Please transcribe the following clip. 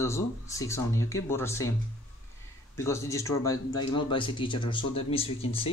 Also 6 only. Okay, both are same because these two are diagonal bisect each other. So that means we can say.